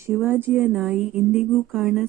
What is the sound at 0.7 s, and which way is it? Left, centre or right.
Speech, centre.